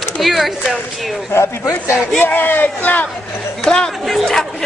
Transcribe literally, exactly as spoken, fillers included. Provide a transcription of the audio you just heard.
You are so cute. Happy birthday. Yay! Clap! Clap!